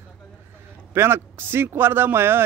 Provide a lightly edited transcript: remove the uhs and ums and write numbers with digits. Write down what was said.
Pena 5 horas da manhã.